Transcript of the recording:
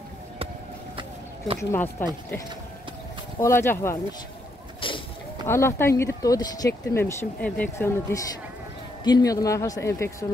Çocuğum hasta etti. Olacak varmış. Allah'tan gidip de o dişi çektirmemişim. Enfeksiyonlu diş. Bilmiyordum arkadaşlar enfeksiyon.